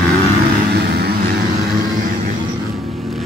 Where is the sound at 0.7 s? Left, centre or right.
Right.